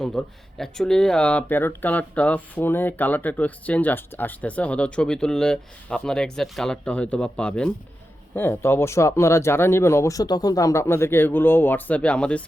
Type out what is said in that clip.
সুন্দর। Actually parrot কালারটা ফোনে কালারটা একটু এক্সচেঞ্জ আসতেছে, হয়তো ছবি তুললে আপনার এক্স্যাক্ট কালারটা হয়তো বা পাবেন। হ্যাঁ, তো অবশ্য আপনারা যারা নেবেন অবশ্য তখন তো আমরা আপনাদেরকে এগুলো হোয়াটসঅ্যাপে আমাদের।